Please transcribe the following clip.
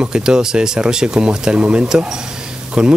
Que todo se desarrolle como hasta el momento, con